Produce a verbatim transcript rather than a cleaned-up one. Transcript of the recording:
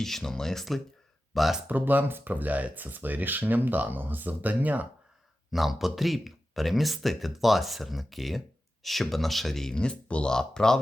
Логічно мислить, без проблем справляється з вирішенням даного завдання. Нам потрібно перемістити два сірники, щоб наша рівність була правильною.